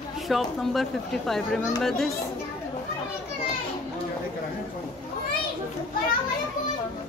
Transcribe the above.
Shop number 55, remember this?